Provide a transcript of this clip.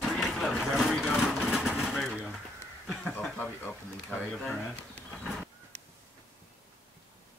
Really close. Where are we going? Which way are we going? Oh, probably up and then carry down. Probably up around.